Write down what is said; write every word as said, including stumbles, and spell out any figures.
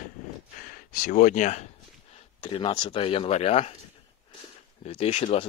Сегодня тринадцатое января две тысячи двадцать.